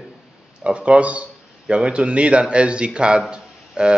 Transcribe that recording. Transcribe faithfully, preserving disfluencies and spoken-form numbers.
Of course, you're going to need an S D card. Uh,